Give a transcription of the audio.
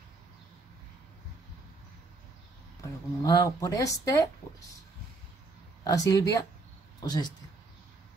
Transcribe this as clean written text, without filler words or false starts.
Pero como me ha dado por este, pues a Silvia, pues este.